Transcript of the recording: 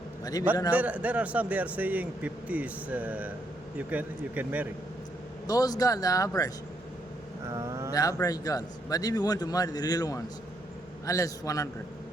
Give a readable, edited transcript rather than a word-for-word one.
But But if you don't have there are some, they are saying 50 is you can marry. Those girls are average. The average girls. But if you want to marry the real ones, unless 100.